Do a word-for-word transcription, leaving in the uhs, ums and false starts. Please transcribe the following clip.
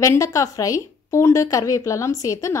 வெண்டைக்காய் ஃப்ரை பூண்டு கருவேப்பிலெல்லாம் சேர்த்து.